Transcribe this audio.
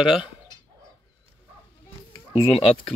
Uzun at.